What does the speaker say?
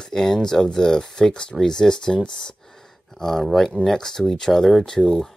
Ends of the fixed resistance right next to each other to